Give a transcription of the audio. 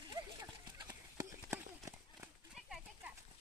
색깔.